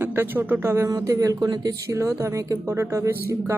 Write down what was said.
একটা ছোট টবের মধ্যে বেলকনিতে ছিল, তো আমি একে বড় টবে।